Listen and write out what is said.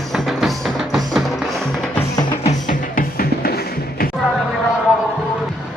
(no speech)